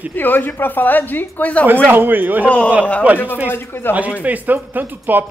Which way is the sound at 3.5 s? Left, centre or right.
Left.